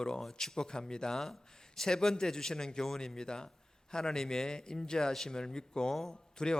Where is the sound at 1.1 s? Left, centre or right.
Centre.